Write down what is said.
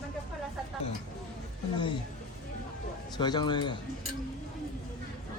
นี่ไง สวยจังเลยอ่ะ